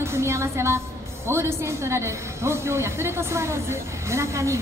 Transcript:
組み合わせはオールセントラル東京ヤクルトスワローズ村上。